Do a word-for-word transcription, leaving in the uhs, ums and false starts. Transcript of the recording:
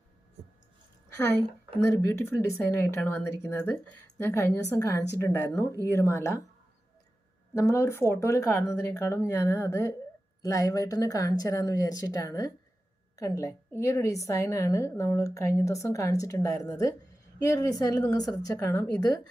Hi, ഇന്നൊരു beautiful ഡിസൈനായിട്ടാണ് വന്നിരിക്കുന്നത്. ഞാൻ കഴിഞ്ഞ ദിവസം കാണിച്ചിട്ടുണ്ടായിരുന്നു ഈ ഒരു മാല. നമ്മളൊരു ഫോട്ടോയിൽ കാണുന്നതിനേക്കാളും ഞാൻ അത് ലൈവായിട്ട് തന്നെ കാണിച്ചു തരാമെന്ന് വിചാരിച്ചിട്ടാണ്. കണ്ടില്ലേ, ഈ ഒരു ഡിസൈനാണ് നമ്മൾ കഴിഞ്ഞ ദിവസം കാണിച്ചിട്ടുണ്ടായിരുന്നത്. ഈ ഒരു ഡിസൈനിൽ നിങ്ങൾ ശ്രദ്ധിച്ചാൽ കാണാം, ഇത്.